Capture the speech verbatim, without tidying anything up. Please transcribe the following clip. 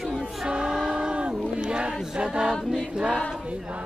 Ucałuj jak za dawnych lat.